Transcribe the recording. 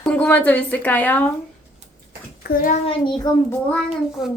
궁금한 점 있을까요? 그러면 이건 뭐 하는 꿈?